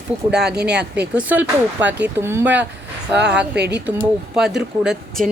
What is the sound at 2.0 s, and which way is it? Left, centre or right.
Speech, centre.